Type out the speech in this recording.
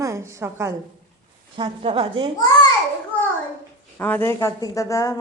সকাল 7টা বাজে। আমাদের কার্তিক দাদা।